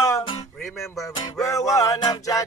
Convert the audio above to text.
Remember we were one of Jah.